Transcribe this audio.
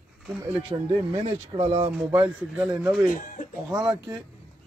کوم الیکشن ډے مینج کړله، موبایل سیګنل یې نه وي، او حالانکه.